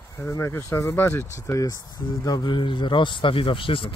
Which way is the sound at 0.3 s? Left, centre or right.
Left.